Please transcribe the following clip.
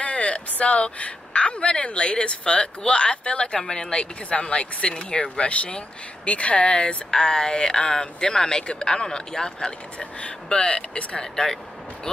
Up? So I'm running late as fuck. Well, I feel like I'm running late because I'm like sitting here rushing because I did my makeup. I don't know, y'all probably can tell, but it's kind of dark.